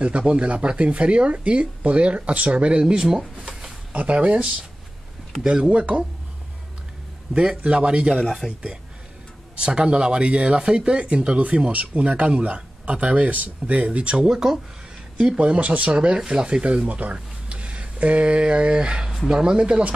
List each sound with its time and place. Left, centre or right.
0.2 s speech: centre
0.5 s speech: right; by 3.7 s centre
3.9 s speech: right
5.4 s speech: centre
7.6 s speech: right
8.3 s speech: centre
9.6 s speech: right
10.6 s a man's voice: centre
14.1 s speech: centre
15.3 s speech: right
19.0 s speech: centre
19.4 s speech: centre